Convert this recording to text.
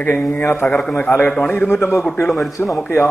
ഇങ്ങനെ തകർക്കുന്ന കാലഘട്ടമാണ്. 250 കുട്ടികൾ മരിച്ചു. നമുക്ക്